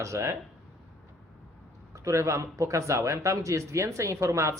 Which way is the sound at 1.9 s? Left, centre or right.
Right.